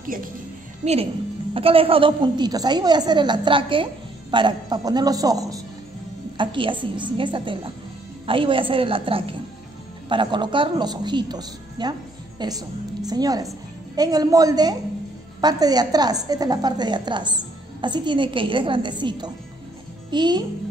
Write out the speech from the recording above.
Aquí, aquí. Miren, acá le he dejado dos puntitos. Ahí voy a hacer el atraque para poner los ojos. Aquí, así, sin esta tela. Ahí voy a hacer el atraque para colocar los ojitos, ¿ya? Eso. Señores, en el molde, parte de atrás. Esta es la parte de atrás. Así tiene que ir, es grandecito. Y